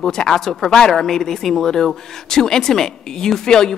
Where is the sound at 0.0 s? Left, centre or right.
Centre.